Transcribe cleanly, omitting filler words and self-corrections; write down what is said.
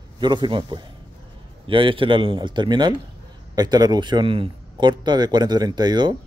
Yo lo firmo después. Ya échale al terminal. Ahí está la reducción corta de 40-32.